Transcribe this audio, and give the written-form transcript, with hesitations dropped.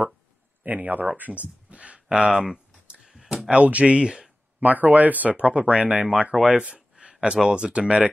Any other options. LG microwave, so proper brand name microwave, as well as a Dometic